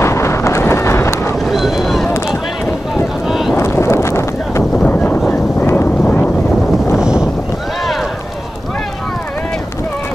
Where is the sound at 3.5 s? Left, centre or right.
Left.